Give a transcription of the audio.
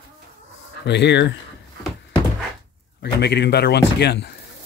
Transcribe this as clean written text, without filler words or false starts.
Right here, we're gonna make it even better once again.